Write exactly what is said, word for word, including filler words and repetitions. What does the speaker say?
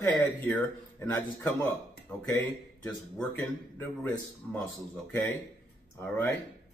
Pad here, and I just come up, okay? Just working the wrist muscles, okay? All right.